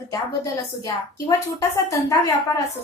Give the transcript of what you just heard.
त्याबद्दल असू द्या किंवा छोटासा धंदा व्यापार असू.